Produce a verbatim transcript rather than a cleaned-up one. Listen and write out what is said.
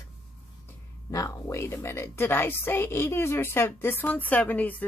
Now, wait a minute. Did I say eighties or seventies? This one's seventies.